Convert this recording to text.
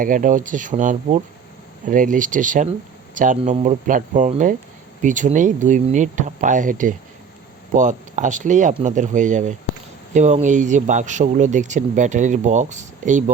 জায়গাটা হচ্ছে Sonarpur rail station, 4 নম্বর প্ল্যাটফর্মে পিছনেই 2 মিনিট পায়ে হেঁটে পথ আসলেই আপনাদের হয়ে যাবে। এবং এই যে বাক্সগুলো দেখছেন, ব্যাটারির বক্স, এই।